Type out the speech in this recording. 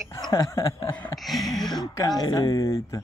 Brincando, sabe? Eita.